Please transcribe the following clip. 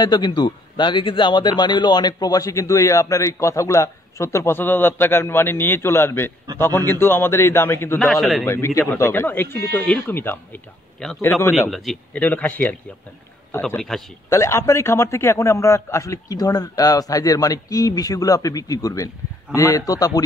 তো কিন্তু তাকে কিন্তু আমাদের মানে হলো অনেক প্রবাসী কিন্তু এই আপনার এই কথাগুলা 70-75 হাজার টাকার মানে নিয়ে চলে আসবে, তখন কিন্তু আমাদের এই দামে কিন্তু দেওয়া লাগবে ভাই, বিক্রি করতে হবে। কেন অ্যাকচুয়ালি তো এরকমই দাম এটা। কেন তোতাপুরি এগুলো? জি, এটা হলো খাসি আর কি, আপনার তোতাপুরি খাসি। তাহলে আপনার এই খামার থেকে এখন আমরা আসলে কি ধরনের সাইজের মানে কি বিষয়গুলো আপনি বিক্রি করবেন? যে তোতাপুরি।